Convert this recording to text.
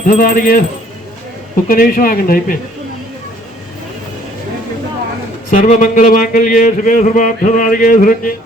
ఒక్క నిమిషం ఆగండి, అయిపోయింది. సర్వమంగళ మాంగళ్యే శివే సర్వార్థసాధికే శరణ్యే.